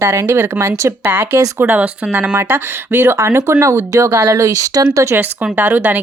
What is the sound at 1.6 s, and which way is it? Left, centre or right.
Speech, right.